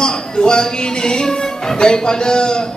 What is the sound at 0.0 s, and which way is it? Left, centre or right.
Speech, left.